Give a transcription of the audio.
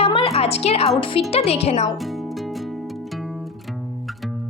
আমার আজকের আউটফিটটা দেখে নাও।